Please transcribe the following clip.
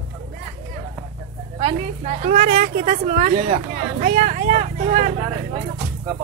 Keluar ya kita semua. Iya, ya. Ayo, ayo keluar.